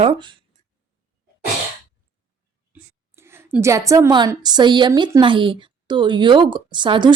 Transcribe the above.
ज्याचं मन संयमित नाही तो योग साधू.